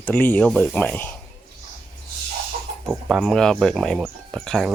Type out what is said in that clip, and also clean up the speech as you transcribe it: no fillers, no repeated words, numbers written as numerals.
ตเตอรี่ก็เบิกใหม่ พวกปั๊มก็เบิกใหม่หมดปะข้าง